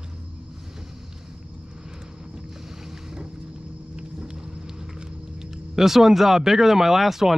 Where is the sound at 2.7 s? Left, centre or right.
Centre.